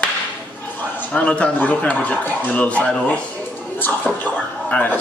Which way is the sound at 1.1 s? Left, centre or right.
Centre.